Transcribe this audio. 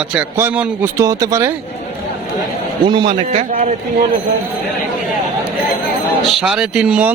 আচ্ছা, কয় মন গোস্ত হতে পারে অনুমান একটা? 3.5 মন।